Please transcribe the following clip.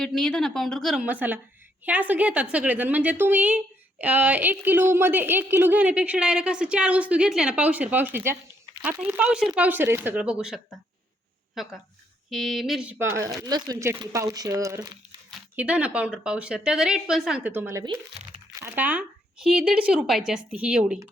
चटणी, धना पावडर, गरम मसाला हे असं घेतात सगळेजण. म्हणजे तुम्ही 1 किलोमध्ये 1 किलो घेण्यापेक्षा डायरेक्ट असं चार वस्तू घेतल्या ना पावशेर पावशेरच्या. आता ही पावशेर पावशेर आहे सगळं, बघू शकता. हो का? ही मिरची लसूण चटणी पावशेर, ही धना पावडर पावशेर. त्याचा रेट पण सांगते तुम्हाला मी. आता ही 150 रुपयाची असते ही एवढी.